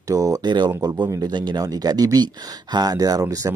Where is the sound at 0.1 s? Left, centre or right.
Right.